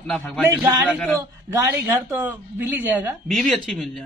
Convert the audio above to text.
अपना भगवान। नहीं, गाड़ी तो, गाड़ी घर तो मिल ही जाएगा, बीवी अच्छी मिल जाए।